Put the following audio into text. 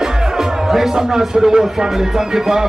Make some noise for the whole family. Thank you for having.